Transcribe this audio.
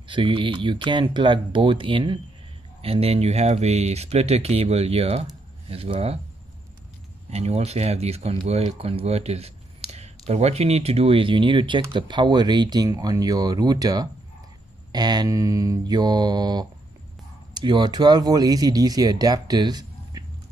So you can plug both in, and then you have a splitter cable here as well, and you also have these converters. But what you need to do is you need to check the power rating on your router and your 12 volt AC-DC adapters.